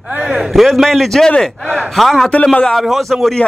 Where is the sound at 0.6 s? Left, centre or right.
Centre.